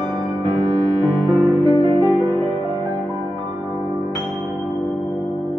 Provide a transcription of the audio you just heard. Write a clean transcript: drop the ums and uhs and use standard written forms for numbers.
(no speech)